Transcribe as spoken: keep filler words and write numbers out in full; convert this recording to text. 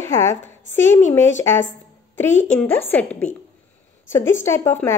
Have same image as three in the set B. So this type of map.